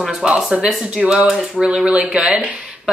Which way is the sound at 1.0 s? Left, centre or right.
Centre.